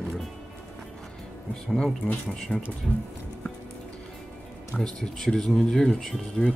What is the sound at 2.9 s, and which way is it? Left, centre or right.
Music, left.